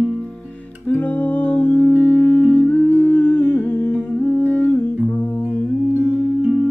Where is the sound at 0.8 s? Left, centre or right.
Left.